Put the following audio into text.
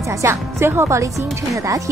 假象。随后，宝丽金趁热打铁。